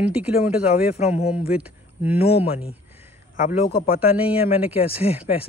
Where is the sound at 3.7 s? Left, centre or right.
Left.